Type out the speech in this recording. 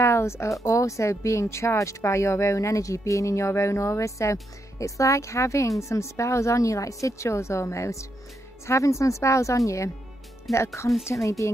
Spells are also being charged by your own energy, being in your own aura. So it's like having some spells on you, like sigils almost. It's having some spells on you that are constantly being